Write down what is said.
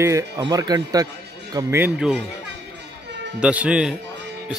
ये अमरकंटक का मेन जो 10वें।